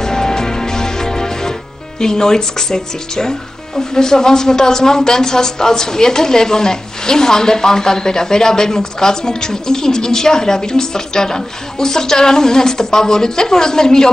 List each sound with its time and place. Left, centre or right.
0.0 s music: centre
2.0 s speech: left